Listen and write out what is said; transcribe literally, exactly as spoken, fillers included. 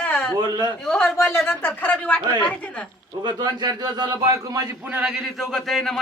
बोललं. ओव्हर बोलल्यानंतर खरं बी वाटलं होय. पाहिजे ना. उगा दोन चार दिवस झालं बायको माझी पुण्याला गेली तर उगा ते ना.